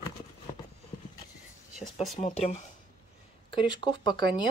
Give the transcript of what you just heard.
Сейчас посмотрим. Корешков пока нет.